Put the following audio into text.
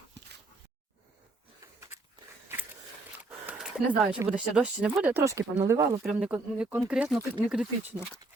Не знаю, чи буде ще дощ, чи не буде. Трошки поналивало, прям не конкретно, не критично.